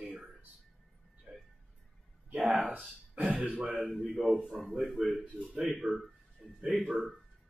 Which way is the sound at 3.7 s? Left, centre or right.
Centre.